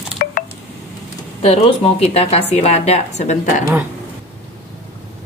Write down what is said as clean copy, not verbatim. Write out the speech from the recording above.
Terus mau kita kasih lada sebentar.